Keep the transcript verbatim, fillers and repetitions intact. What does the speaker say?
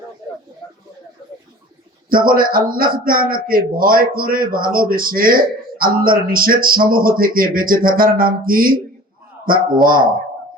তাহলে আল্লাহ তাআলাকে ভয় করে ভালোবেসে আল্লাহর নিষেধ সমূহ থেকে বেঁচে থাকার নাম কি? তাকওয়া।